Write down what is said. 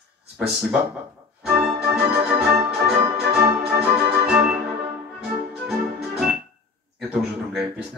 Спасибо. Это уже другая песня.